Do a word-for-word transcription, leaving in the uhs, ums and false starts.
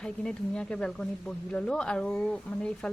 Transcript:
খাই কিনে ধুনীয়াকৈ বেলকনিত বহি ল'লোঁ আৰু মানে ইফালে।